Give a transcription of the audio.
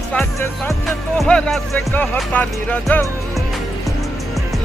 साचे साचे तोहरा से कहता नीरजऊ।